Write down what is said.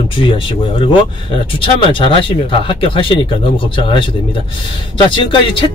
주의하시고요. 그리고 주차만 잘 하시면 다 합격하시니까 너무 걱정 안 하셔도 됩니다. 자, 지금까지.